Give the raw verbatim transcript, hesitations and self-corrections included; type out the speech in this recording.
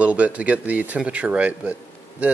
Little bit to get the temperature right, but